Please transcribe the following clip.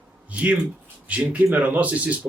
Їм жінки-мироносиці.